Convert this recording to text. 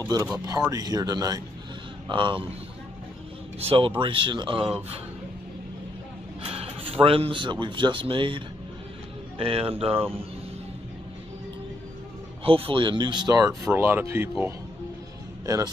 Bit of a party here tonight. Celebration of friends that we've just made, and hopefully a new start for a lot of people and a